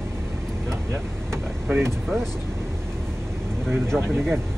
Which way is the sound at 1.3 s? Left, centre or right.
Right.